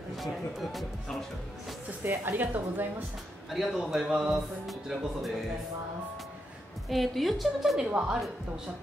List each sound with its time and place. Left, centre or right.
0.1 s speech: centre
2.0 s a woman's voice: right
3.4 s a man's voice: centre
6.9 s a man's voice: centre
7.8 s a woman's voice: centre